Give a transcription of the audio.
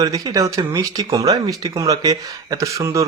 দেখি এটা হচ্ছে মিষ্টি কুমড়া। মিষ্টি কুমড়াকে এত সুন্দর।